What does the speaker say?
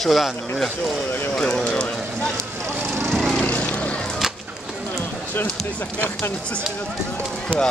Ayudando, mira. Qué bueno. Yo no, esas cajas no sé si no.